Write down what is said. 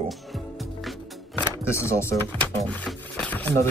This is also from another